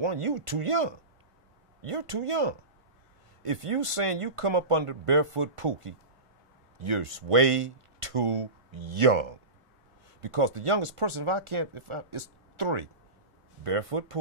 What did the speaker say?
One, you too young. You're too young. If you saying you come up under Barefoot Pookie, you're way too young. Because the youngest person, is 3. Barefoot Pookie.